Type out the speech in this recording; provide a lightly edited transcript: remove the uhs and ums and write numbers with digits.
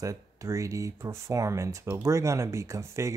At 3D Performance, but we're going to be configuring.